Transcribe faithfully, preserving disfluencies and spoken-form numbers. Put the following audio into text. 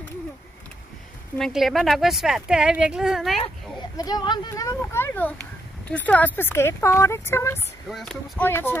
Man glemmer nok, hvor svært det er i virkeligheden, ikke? Ja, men det var det er nemmere på gulvet. Du stod også på skateboard, ikke, Thomas? Jo, jeg stod på Og jeg skateboard.